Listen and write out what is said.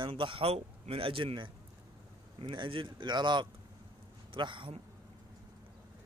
ضحوا من أجلنا، من أجل العراق. ترحم.